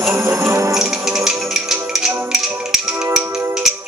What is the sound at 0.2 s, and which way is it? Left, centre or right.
Music, right.